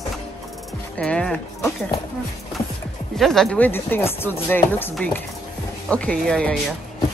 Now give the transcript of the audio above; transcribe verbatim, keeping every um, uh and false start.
Yeah, okay. It's just that the way the thing is stood there, it looks big. Okay, yeah, yeah, yeah.